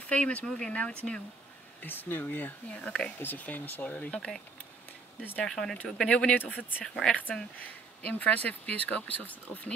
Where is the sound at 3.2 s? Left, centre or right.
Left.